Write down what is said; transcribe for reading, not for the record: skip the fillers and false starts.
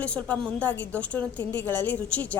ಸ್ವಲ್ಪ ಮುಂದಾಗಿದ್ದಷ್ಟು ತಿಂಡಿಗಳಲ್ಲಿ ರುಚಿ.